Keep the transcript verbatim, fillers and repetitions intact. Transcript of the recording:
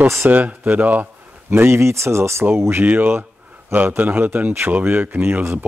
To se teda nejvíce zasloužil tenhle ten člověk Niels Bohr.